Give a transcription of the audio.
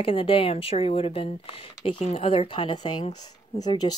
Back in the day, I'm sure he would have been making other kind of things. These are just